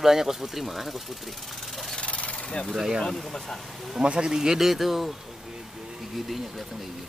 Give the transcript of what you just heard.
Sebelahnya Kos Putri mana Kos Putri? Bubur ayam. Rumah sakit. Rumah sakit IGD itu. IGD-nya kelihatan nggak IGD?